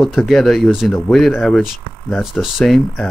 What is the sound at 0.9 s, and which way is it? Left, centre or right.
Speech, centre.